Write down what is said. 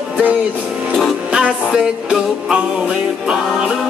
Days. I said go on and on.